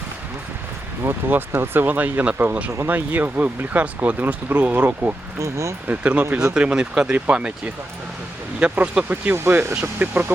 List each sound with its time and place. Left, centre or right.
1.0 s speech: right
5.4 s speech: right
5.9 s speech: right
9.3 s speech: right
10.0 s speech: right